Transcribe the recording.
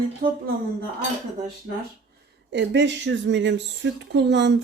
Toplamında arkadaşlar 500 milim süt kullandım.